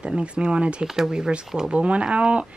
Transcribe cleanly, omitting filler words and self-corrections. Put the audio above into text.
That makes me want to take the Weavers Global one out.